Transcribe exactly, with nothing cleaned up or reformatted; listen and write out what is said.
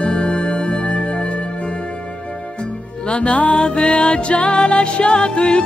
La nave ha già lasciato il